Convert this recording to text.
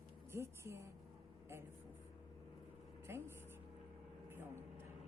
Dziecię elfów. Część piąta.